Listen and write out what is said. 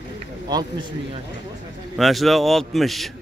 60 ming. Mana shular 60.